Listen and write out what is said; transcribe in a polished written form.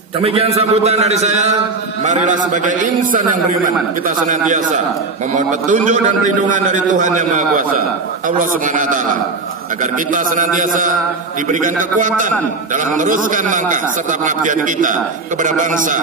Demikian sambutan dari saya. Marilah sebagai insan yang beriman, kita senantiasa memohon petunjuk dan perlindungan dari Tuhan Yang Maha Kuasa, Allah Subhanahu wa Ta'ala, agar kita senantiasa diberikan kekuatan dalam meneruskan langkah serta pengabdian kita kepada bangsa.